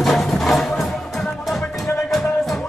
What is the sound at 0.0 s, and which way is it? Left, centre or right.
Music, centre.